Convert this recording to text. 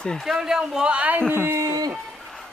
小亮，我爱你。